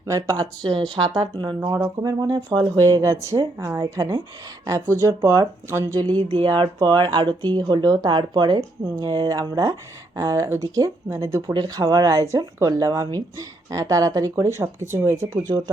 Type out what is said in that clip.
মানে 5, 7, 8, 9 রকমের মনে ফল হয়ে গেছে এখানে। পুজোর পর অঞ্জলি দেওয়ার পর আরতি হলো, তারপরে আমরা ওদিকে মানে দুপুরের খাবার আয়োজন করলাম। আমি তাড়াতাড়ি করে সব কিছু হয়েছে পুজোটা।